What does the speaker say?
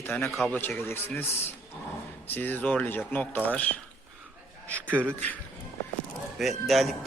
Tane kablo çekeceksiniz. Sizi zorlayacak noktalar şu körük ve deldik.